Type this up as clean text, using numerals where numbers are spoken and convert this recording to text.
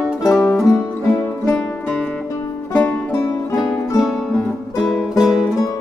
(no speech)